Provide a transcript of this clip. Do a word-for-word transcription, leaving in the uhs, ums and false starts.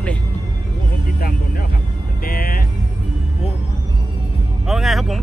นี่ โอ้ผมติดตามโดนแล้วครับตั้งแต่ โอ้ เอาไงครับผม